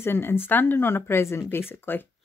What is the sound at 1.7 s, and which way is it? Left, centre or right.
Speech, left.